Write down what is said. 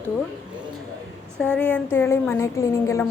ಸರಿ ಅಂತೇಳಿ ಮನೆ ಕ್ಲೀನಿಂಗೆಲ್ಲ.